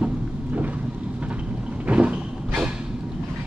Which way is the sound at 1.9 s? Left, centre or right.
Right.